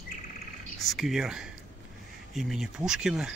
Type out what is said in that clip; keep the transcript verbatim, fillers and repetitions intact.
Сквер имени Пушкина.